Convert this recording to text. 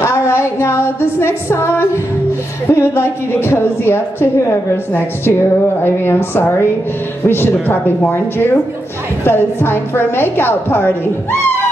All right, now this next song, we would like you to cozy up to whoever's next to you. I mean, I'm sorry, we should have probably warned you, but it's time for a makeout party.